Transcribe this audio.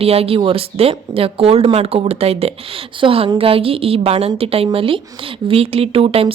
ಸರಿಯಾಗಿ ಒರೆಸ್ದೆ ಕೋಲ್ಡ್ ಮಾಡ್ಕೊಬಿಡ್ತಾ ಇದ್ದೆ. ಸೊ ಹಾಗಾಗಿ ಈ ಬಾಣಂತಿ ಟೈಮಲ್ಲಿ ವೀಕ್ಲಿ 2 ಟೈಮ್ಸ್.